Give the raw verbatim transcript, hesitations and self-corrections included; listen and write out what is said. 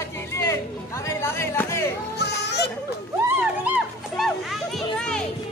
Cik Lin. Lari, lari, lari. Lari, weh.